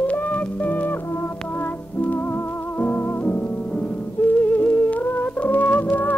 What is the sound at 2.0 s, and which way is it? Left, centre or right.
Music, left.